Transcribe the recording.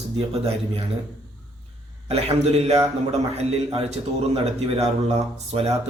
സിദ്ദീഖ് ദാരിമിയാണ്. അൽഹംദുലില്ലാ, നമ്മുടെ മഹല്ലിൽ ആഴ്ചതോറും നടത്തി വരാറുള്ള സ്വലാത്ത്.